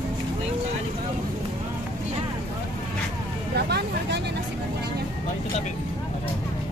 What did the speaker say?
Berapaan harganya nasi kebulinya?